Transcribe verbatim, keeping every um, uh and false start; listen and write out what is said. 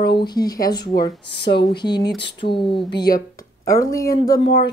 He has work, so he needs to be up early in the morning.